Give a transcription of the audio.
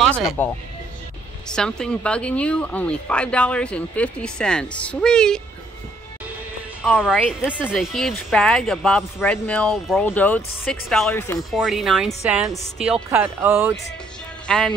Reasonable. Something bugging you? Only $5.50. Sweet. All right, this is a huge bag of Bob's Red Mill rolled oats, $6.49, steel cut oats, and